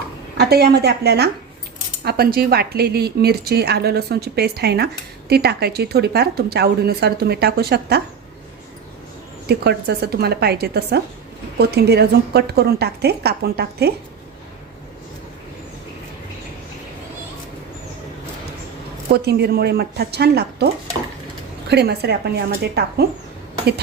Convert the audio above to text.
आता यामध्ये आपल्याला आपण जी वाटलेली मिरची आलं लसूणची पेस्ट आहे ना ती टाकायची थोडीफार, तुमच्या आवडीनुसार तुम्ही टाकू शकता, तिखट जसं तुम्हाला पाहिजे तसं. कोथिंबीर अजून कट करून टाकते, कापून टाकते. कोथिंबीरमुळे मठ्ठा छान लागतो. खडे मसाले आपण यामध्ये टाकू. हे.